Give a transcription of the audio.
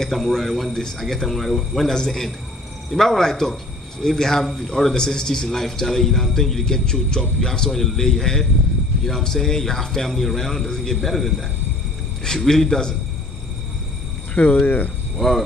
Get them right, I want this. I get them right. When does it end? You remember what I talk? So if you have all the necessities in life, Charlie, you know what I'm saying? You get your job, you have somewhere to lay your head, you know what I'm saying? You have family around, it doesn't get better than that. It really doesn't. Hell yeah. Wow.